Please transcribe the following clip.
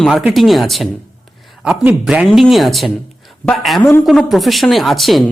মার্কেটিংয়ে আছেন, আপনি ব্র্যান্ডিংয়ে আছেন বা এমন কোনো প্রফেশনে আছেন।